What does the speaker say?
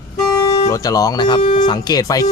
รถจะร้องนะครับ สังเกตไฟ